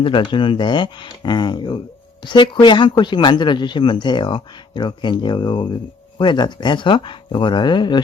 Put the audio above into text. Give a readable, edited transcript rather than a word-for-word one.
만들어 주는데, 세 코에 한 코씩 만들어 주시면 돼요. 이렇게 이제 요 코에다 해서 요거를 요.